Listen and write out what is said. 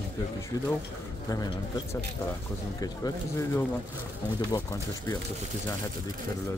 Kis videó, remélem tetszett, találkozunk egy következő videóban. Amúgy a Bakancsos piacot a 17. kerületben.